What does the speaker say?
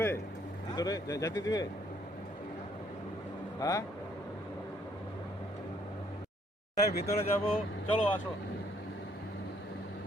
ভিতরে যেতে দিবে? হ্যাঁ, ভিতরে যাব, চলো আসো।